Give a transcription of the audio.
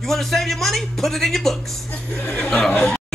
You want to save your money? Put it in your books. Oh.